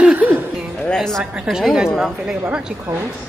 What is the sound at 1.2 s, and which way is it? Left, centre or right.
A woman's voice, centre.